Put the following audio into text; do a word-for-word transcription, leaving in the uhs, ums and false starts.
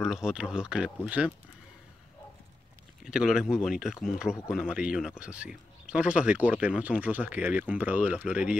Los otros dos que le puse. Este color es muy bonito, es como un rojo con amarillo, una cosa así. Son rosas de corte, no son rosas que había comprado de la florería.